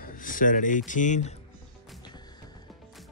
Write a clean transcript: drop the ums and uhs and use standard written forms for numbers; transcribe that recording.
Set at 18.